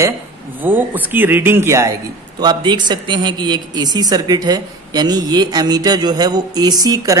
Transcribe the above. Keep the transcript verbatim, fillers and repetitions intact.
है वो उसकी रीडिंग क्या आएगी। तो आप देख सकते हैं कि ये एक एसी सर्किट है, यानी ये एमीटर जो है वो एसी करंट।